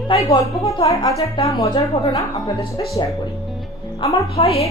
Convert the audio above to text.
তাই গল্প কথায় আজ একটা মজার ঘটনা আপনাদের সাথে শেয়ার করি। আমার ভাইয়ের